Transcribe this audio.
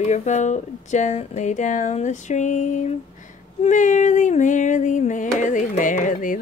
Your boat gently down the stream. Merrily, merrily, merrily, merrily.